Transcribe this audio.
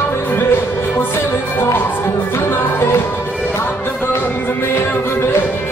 In bed, when silly thoughts go through my head about the bugs and the alphabet.